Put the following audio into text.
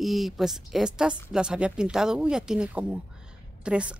Y pues estas las había pintado, ya tiene como 3